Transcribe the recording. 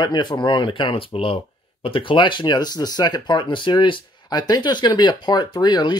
Correct me if I'm wrong in the comments below. But the collection, yeah, this is the second part in the series. I think there's going to be a part 3, or at least